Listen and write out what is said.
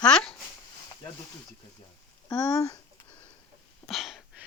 Га? Я до тузика взяв. А.